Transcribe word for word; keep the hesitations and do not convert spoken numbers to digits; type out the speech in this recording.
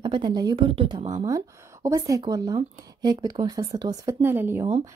ابدا ليبردوا تماما. وبس هيك والله، هيك بتكون خلصت وصفتنا لليوم.